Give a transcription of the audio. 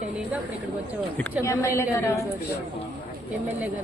తెలియక అప్పుడు ఇక్కడికి వచ్చేవాడు. ఎమ్మెల్యే గారు. ఎమ్మెల్యే గారు.